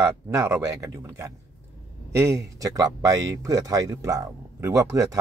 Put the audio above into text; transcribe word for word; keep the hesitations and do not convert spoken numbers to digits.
น่าระแวงกันอยู่เหมือนกัน เอ๊ะจะกลับไปเพื่อไทยหรือเปล่า หรือว่าเพื่อไทย